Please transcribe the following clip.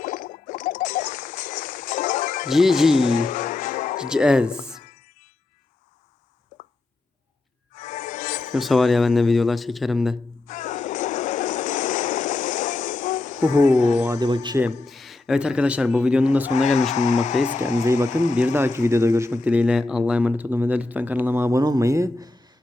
GG. GGS. Yoksa var ya ben de videolar çekerim de. Uhu, hadi bakayım. Evet arkadaşlar, bu videonun da sonuna gelmiş bulunmaktayız. Kendinize iyi bakın. Bir dahaki videoda görüşmek dileğiyle. Allah'a emanet olun ve de lütfen kanalıma abone olmayı.